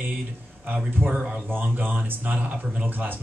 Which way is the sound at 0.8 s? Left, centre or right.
Right.